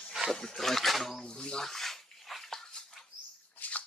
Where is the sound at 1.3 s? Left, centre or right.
Centre.